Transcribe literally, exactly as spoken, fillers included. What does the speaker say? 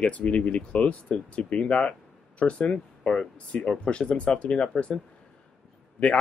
Gets really, really close to, to being that person or see, or pushes themselves to be that person, they